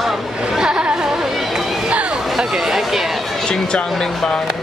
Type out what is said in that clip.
Okay, I can't. Ching chong bing bong.